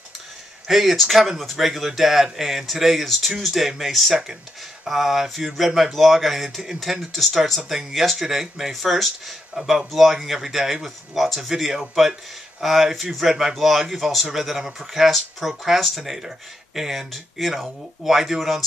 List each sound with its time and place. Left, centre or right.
0.7 s speech: centre
1.7 s speech: centre